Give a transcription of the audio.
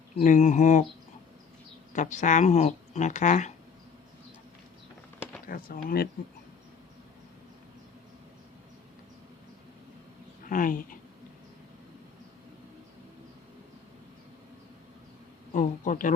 16กับ36นะคะ ถ้า2 เม็ด ให้ โอ้ก็จะ